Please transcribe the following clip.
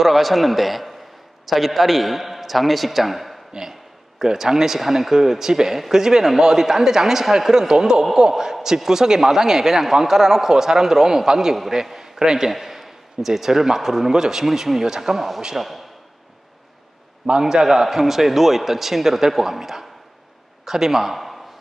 돌아가셨는데 자기 딸이 장례식장, 그 장례식 하는 그 집에는 뭐 어디 딴 데 장례식 할 그런 돈도 없고 집 구석에 마당에 그냥 관 깔아놓고 사람들 오면 반기고 그래. 그러니까 이제 저를 막 부르는 거죠. 신부님, 신부님, 이거 잠깐만 와보시라고. 망자가 평소에 누워있던 침대로 데리고 갑니다. 카디마.